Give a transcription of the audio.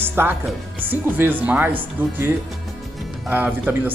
Destaca 5 vezes mais do que a vitamina.